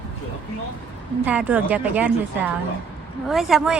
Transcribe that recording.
มันท่าท่วงจักรยานผู้สาว โอ้ย ซามูเอ